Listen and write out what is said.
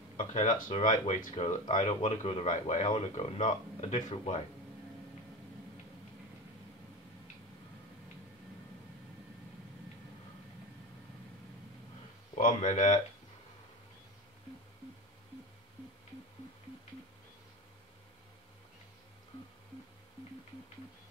Okay, that's the right way to go. I don't want to go the right way. I want to go not a different way. 1 minute.